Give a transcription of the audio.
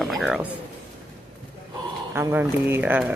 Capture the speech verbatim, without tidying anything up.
My girls. I'm gonna be uh,